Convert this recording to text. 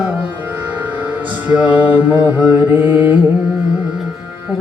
Shyam Hare.